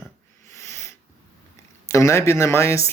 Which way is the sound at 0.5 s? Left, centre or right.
Left.